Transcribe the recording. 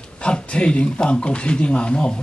Phat thei ding, tangko thei ding a maw.